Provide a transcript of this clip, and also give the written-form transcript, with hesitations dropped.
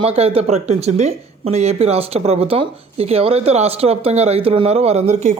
అయితే ప్రకటించింది మన ఏపీ రాష్ట్ర ప్రభుత్వం. ఇక ఎవరైతే రాష్ట్ర వ్యాప్తంగా రైతులు ఉన్నారో వారందరికీ.